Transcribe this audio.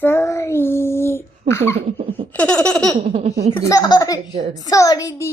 Sorry. Sorry. Sorry, di.